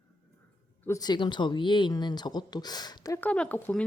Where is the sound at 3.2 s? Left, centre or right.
Left.